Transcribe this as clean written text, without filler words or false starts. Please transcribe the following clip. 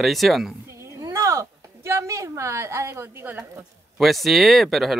Traicionan. Sí. No, yo misma digo las cosas. Pues sí, pero se lo